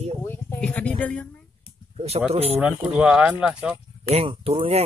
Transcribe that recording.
Ih, ka dieu liang. Buat Sok terus. Turunan kuduaan lah sok. Yeng, turun, Yeng.